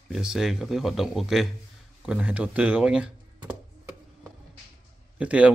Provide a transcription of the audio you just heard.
BC các thứ hoạt động ok. Quên là 2 triệu 4 các bác nhé. Thế thì em.